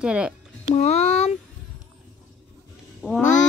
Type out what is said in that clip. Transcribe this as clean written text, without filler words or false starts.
Did it. Mom? Mom?